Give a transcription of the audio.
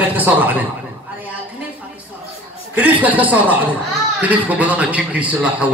Ka soo raacdeen? Kaliifkaad ka soo raacdeen? Kaliifka badana jinkiisa la.